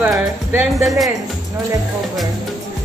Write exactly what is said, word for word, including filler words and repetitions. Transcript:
Bend the lens, no leftover.